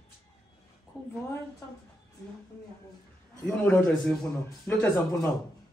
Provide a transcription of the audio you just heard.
Kubva waita foni yako. Iwe unoda kutarisa foni mako. Ndotarisa mufoni mako.